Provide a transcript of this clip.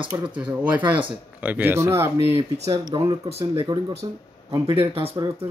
Transfer করতে পারবেন, wifi আছে। যে কোনো আপনি পিকচার ডাউনলোড করছেন, রেকর্ডিং করছেন, কম্পিউটারে ট্রান্সফার করতে।